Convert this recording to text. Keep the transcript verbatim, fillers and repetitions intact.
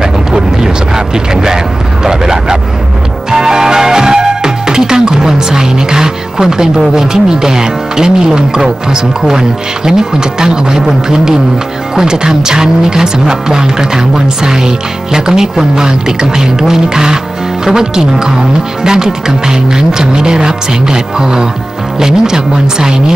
ของคุณให้อยู่ในสภาพที่แข็งแรงตลอดเวลาครับ ที่ตั้งของบอนไซนะคะ ควรเป็นบริเวณที่มีแดด และมีลมโกรกพอสมควร และไม่ควรจะตั้งเอาไว้บนพื้นดิน ควรจะทำชั้นนะคะสำหรับวางกระถางบอนไซ แล้วก็ไม่ควรวางติดกำแพงด้วยนะคะ เพราะว่ากิ่งของด้านที่ติดกำแพงนั้นจะไม่ได้รับแสงแดดพอ และเนื่องจากบอนไซเนี่ย